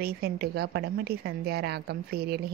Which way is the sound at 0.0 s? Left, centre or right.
Right.